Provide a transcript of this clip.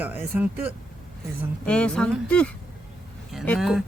애상뜨. 애상뜨. 애상뜨. 얘는.